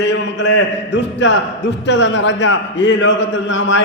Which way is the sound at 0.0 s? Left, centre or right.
Left.